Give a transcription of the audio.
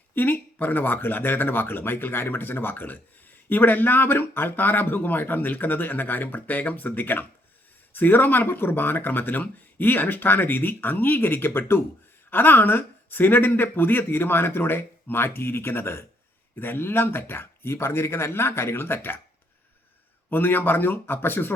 ഇനി പറയുന്ന വാക്കുകൾ, അദ്ദേഹത്തിന്റെ വാക്കുകൾ, മൈക്കിൾ കാര്യമറ്റച്ചന്റെ വാക്കുകൾ. ഇവിടെ എല്ലാവരും അൾത്താരാഭിമുഖമായിട്ടാണ് നിൽക്കുന്നത് എന്ന കാര്യം പ്രത്യേകം ശ്രദ്ധിക്കണം. സീറോ മലബാർ കുർബാന ക്രമത്തിലും ഈ അനുഷ്ഠാന രീതി അംഗീകരിക്കപ്പെട്ടു. അതാണ് സിനഡിന്റെ പുതിയ തീരുമാനത്തിലൂടെ മാറ്റിയിരിക്കുന്നത്. ഇതെല്ലാം തെറ്റാ. ഈ പറഞ്ഞിരിക്കുന്ന എല്ലാ കാര്യങ്ങളും തെറ്റാ. ഒന്ന് ഞാൻ പറഞ്ഞു, അപ്പശുശ്രൂഷ.